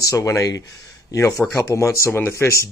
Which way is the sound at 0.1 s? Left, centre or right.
Left.